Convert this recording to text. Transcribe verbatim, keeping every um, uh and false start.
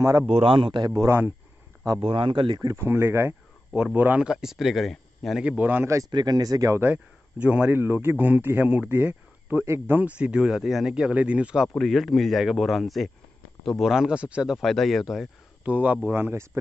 हमारा बोरान होता है, बोरान, आप बोरान का लिक्विड फॉर्म लेकर आए और बोरान का स्प्रे करें। यानी कि बोरान का स्प्रे करने से क्या होता है, जो हमारी लौकी घूमती है मुड़ती है तो एकदम सीधी हो जाती है, यानी कि अगले दिन उसका आपको रिजल्ट मिल जाएगा बोरान से। तो बोरान का सबसे ज़्यादा फ़ायदा ये होता है, तो आप बोरान का स्प्रे।